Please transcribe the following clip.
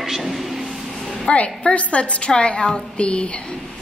All right, first let's try out the